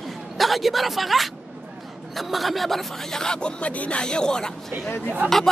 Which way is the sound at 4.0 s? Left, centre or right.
Centre.